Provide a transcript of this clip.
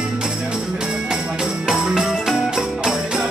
(no speech)